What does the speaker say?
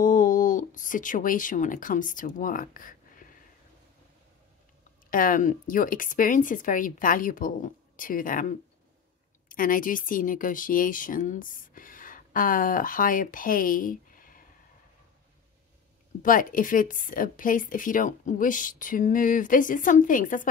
Whole situation when it comes to work. Your experience is very valuable to them. And I do see negotiations, higher pay. But if it's a place, if you don't wish to move, there's just some things. That's why.